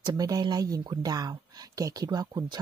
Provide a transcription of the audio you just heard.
จะไม่ได้ไล่ยิงคุณดาว แกคิดว่าคุณช